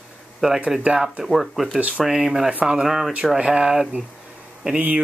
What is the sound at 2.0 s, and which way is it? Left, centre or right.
Speech, centre.